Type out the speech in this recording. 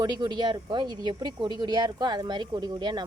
கொடி கொடியாக இருக்கும். இது எப்படி கொடி கொடியாக இருக்கும் அது மாதிரி கொடி கொடியாக.